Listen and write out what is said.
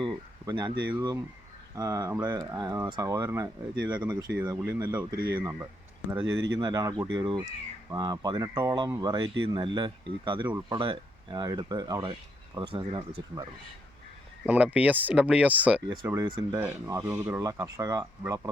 ഇപ്പം ഞാൻ ചെയ്തതും നമ്മുടെ സഹോദരന് ചെയ്തേക്കുന്ന കൃഷി ചെയ്ത പുള്ളി നെല്ല് ഒത്തിരി ചെയ്യുന്നുണ്ട്. അന്നേരം ചെയ്തിരിക്കുന്ന എല്ലാം കൂട്ടി ഒരു 18ഓളം വെറൈറ്റി നെല്ല് ഈ കതിരുൾപ്പെടെ എടുത്ത് അവിടെ പ്രദർശനത്തിന് വെച്ചിട്ടുണ്ടായിരുന്നു. നമ്മുടെ PSWS. PSWSന്റെ ആഭിമുഖ്യത്തിലുള്ള കർഷക വിള.